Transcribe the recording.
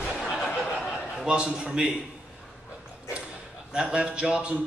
It wasn't for me. That left jobs and